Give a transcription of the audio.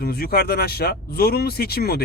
Yukarıdan aşağı zorunlu seçim modeli.